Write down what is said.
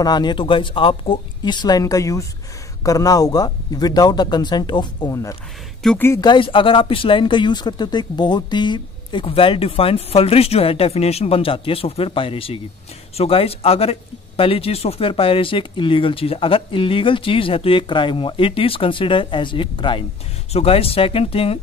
बनानी है तो गाइस आपको इस लाइन का यूज करना होगा without the consent of owner. क्योंकि गाइस अगर आप इस लाइन का यूज करते हो तो एक बहुत ही एक वेल डिफाइंड फलरिश जो है डेफिनेशन बन जाती है सॉफ्टवेयर पायरेसी की। सो गाइस अगर पहली चीज सॉफ्टवेयर पायरेसी एक इलीगल चीज है, अगर इलीगल चीज है तो ये क्राइम हुआ, it is considered as a crime. So guys second thing।